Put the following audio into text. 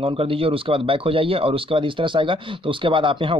On कर दीजिए और उसके बाद बैक हो जाइए और उसके बाद इस तरह से आएगा। तो उसके बाद आप यहाँ